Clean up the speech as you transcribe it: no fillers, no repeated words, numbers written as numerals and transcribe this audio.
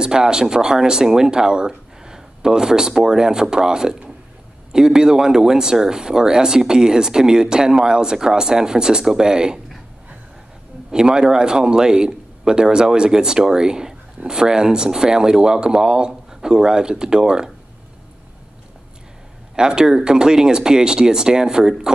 Passion for harnessing wind power, both for sport and for profit. He would be the one to windsurf or SUP his commute 10 miles across San Francisco Bay. He might arrive home late, but there was always a good story, and friends and family to welcome all who arrived at the door. After completing his PhD at Stanford,